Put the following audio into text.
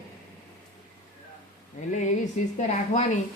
એટલે એવી શિસ્ત રાખવાની.